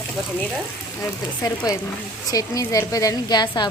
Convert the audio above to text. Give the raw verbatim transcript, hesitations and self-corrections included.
నీరు. వద్దు, సరిపోయింది చట్నీ సరిపోయిందని గ్యాస్ ఆఫ్.